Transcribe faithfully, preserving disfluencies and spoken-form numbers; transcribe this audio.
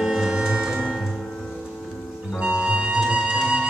(no speech)